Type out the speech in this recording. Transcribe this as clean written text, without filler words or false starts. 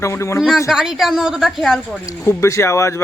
মোটামুটি মনে পড়ছে? না, গাড়িটা আমি অতটা খেয়াল করিনি। খুব বেশি আওয়াজ।